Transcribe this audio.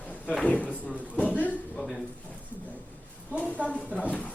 Так, є представник. Один? Один. Сідайте. ТОВ «Транс».